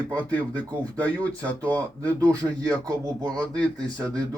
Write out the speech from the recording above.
Противнику вдаються, то не дуже є кому боронитися, не